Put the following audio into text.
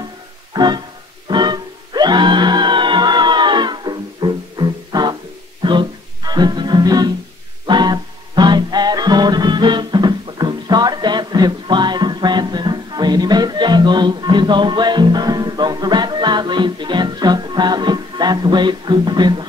Stop, look, listen to me. Last night at 2:45, when Cooch started dancing, it was quite entrancing. When he made the jangle in his own way, his bones were rattled loudly, began to shuffle proudly. That's the way the Cooch spins.